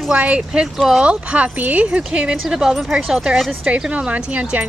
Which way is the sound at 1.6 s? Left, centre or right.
Right.